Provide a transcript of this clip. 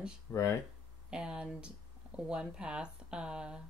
Right. And one path.